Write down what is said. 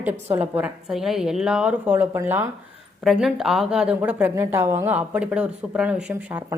Tips சொல்ல போகிறேன், சரிங்களா? இது எல்லாரும் ஃபாலோ பண்ணலாம். ப்ரெக்னென்ட் ஆகாதவங்க கூட ப்ரெக்னென்ட் ஆவாங்க. அப்படிப்பட்ட ஒரு சூப்பரான விஷயம் ஷேர் பண்ண.